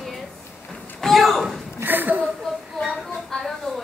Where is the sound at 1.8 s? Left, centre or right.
Right.